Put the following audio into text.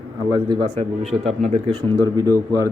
আল্লাহ যদি বাঁচায় ভবিষ্যতে আপনাদেরকে সুন্দর ভিডিও উপহার।